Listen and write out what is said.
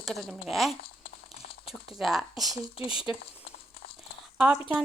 Çok güzel. Düştüm. Aa, bir tane.